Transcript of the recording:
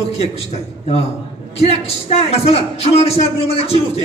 Кия куштай? Кира куштай? Масалан, шумо ҳамин сар биромада чӣ гуфтед?